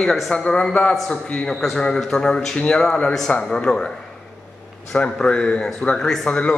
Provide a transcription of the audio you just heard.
Alessandro Randazzo, qui in occasione del torneo del Cignarale. Alessandro, allora, sempre sulla cresta dell'onda.